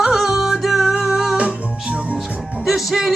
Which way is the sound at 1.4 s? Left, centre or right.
Centre.